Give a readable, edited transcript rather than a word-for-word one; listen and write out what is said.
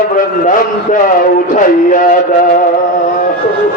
আমরা নামটা উঠাইয়া দাও।